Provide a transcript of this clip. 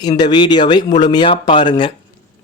இந்த வீடியோவை முழுமையாக பாருங்கள்.